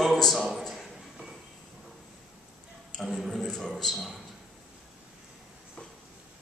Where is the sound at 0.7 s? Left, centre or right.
Centre.